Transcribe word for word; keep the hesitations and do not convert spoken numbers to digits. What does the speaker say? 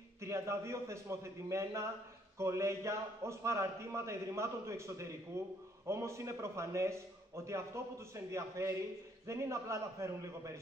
τριάντα δύο θεσμοθετημένα κολέγια ως παραρτήματα ιδρυμάτων του εξωτερικού, όμως είναι προφανές ότι αυτό που τους ενδιαφέρει δεν είναι απλά να φέρουν λίγο περισσότερο.